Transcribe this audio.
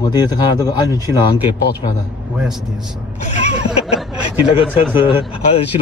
我第一次看到这个安全气囊给爆出来的。我也是第一次。你那个车子安全气。